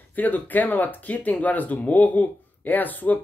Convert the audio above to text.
Filha do Camelot Kitten do Haras do Morro, é a sua